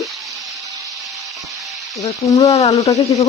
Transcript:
এবার কুমড়ো আর আলুটাকে কিছুক্ষণ।